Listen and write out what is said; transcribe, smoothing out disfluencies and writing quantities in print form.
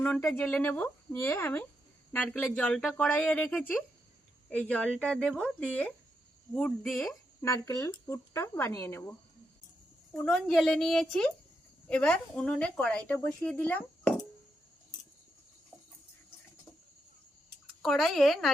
উনুনটা জেলে নেব, নিয়ে আমি নারকেলের জলটা কড়াইয়ে রেখেছি, এই জলটা দেব, দিয়ে গুড় দিয়ে নারকেলের পুরটা বানিয়ে নেব। উনুন জেলে নিয়েছি, এবার উনুনে কড়াইটা বসিয়ে দিলাম। কড়াইয়ে।